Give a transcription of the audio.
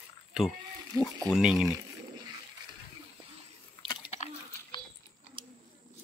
Tuh, kuning ini.